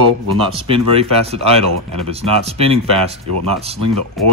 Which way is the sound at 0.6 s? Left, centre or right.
Centre.